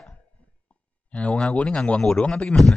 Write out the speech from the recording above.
Ngangguk-ngangguk ini ngangguk-ngangguk doang atau gimana?